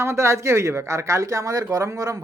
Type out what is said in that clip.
আমাদের আজকে হয়ে যাবে, আর কালকে আমাদের গরম গরম।